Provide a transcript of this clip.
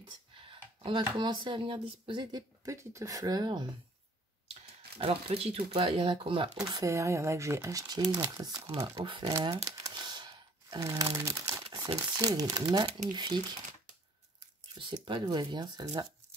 On va commencer à venir disposer des petites fleurs. Alors, petites ou pas, il y en a qu'on m'a offert, il y en a que j'ai acheté, donc ça c'est ce qu'on m'a offert. Celle-ci, elle est magnifique. Je sais pas d'où elle vient, celle-là.